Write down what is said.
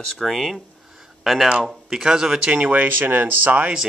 Screen. And now, because of attenuation and sizing,